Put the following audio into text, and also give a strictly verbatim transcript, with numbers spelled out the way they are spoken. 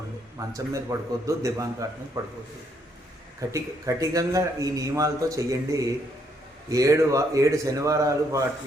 మంచం మీద పడుకోవద్దు, దివాన్ కాట్ మీద పడుకోవద్దు. కటి కఠినంగా ఈ నియమాలతో చెయ్యండి. ఏడు ఏడు శనివారాలు పాటు.